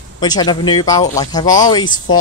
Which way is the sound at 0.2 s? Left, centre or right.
Centre.